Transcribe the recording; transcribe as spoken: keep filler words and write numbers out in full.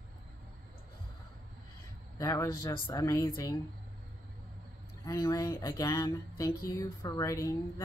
That was just amazing. Anyway, again, thank you for writing.